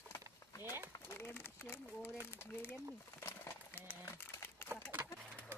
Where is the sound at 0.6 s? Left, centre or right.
Right.